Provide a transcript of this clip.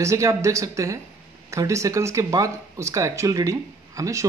जैसे कि आप देख सकते हैं 30 सेकंड्स के बाद उसका एक्चुअल रीडिंग हमें शो।